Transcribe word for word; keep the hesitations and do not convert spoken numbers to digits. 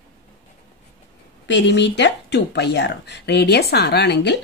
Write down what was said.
Perimeter two pi r. Radius R ആണെങ്കിൽ.